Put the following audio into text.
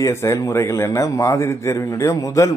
செயல்முறைகள் என்ன, மாதிரி தேர்வினுடைய முதல்